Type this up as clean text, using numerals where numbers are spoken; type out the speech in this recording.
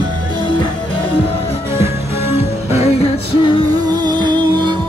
I got you.